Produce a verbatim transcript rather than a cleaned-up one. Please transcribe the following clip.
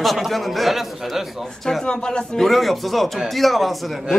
열심히 뛰었는데 달렸어, 잘 달렸어. 스타트만 빨랐으면 요령이 없어서 좀 뛰다가 말았어야 되는데.